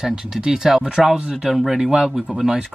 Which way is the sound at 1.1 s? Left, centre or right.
Right.